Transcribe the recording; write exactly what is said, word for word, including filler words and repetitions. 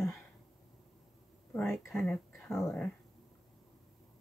Bright kind of color.